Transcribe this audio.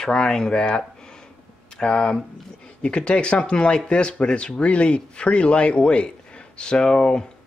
Trying that. You could take something like this, but it's really pretty lightweight. So.